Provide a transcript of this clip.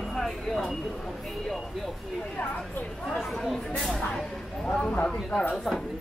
菜也有，我们也有贵一点。